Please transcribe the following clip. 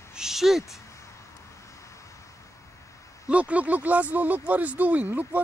Shit. Look, look, look, Laszlo, look what he's doing. Look what